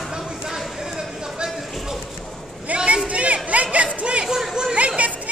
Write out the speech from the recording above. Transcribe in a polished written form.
Linkes Knie, linkes Knie, linkes Knie.